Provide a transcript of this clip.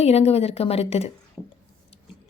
இறங்குவதற்கு மறுத்தது.